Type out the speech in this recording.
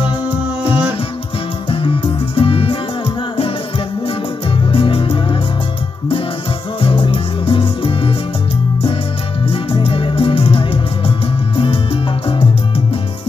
Nada, nada en este mundo te puede ayudar, mas solo Cristo Jesús. Entrégale tu vida a Él.